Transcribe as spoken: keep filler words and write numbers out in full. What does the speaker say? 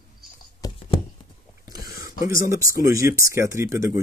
Uma visão da psicologia, psiquiatria e pedagogia.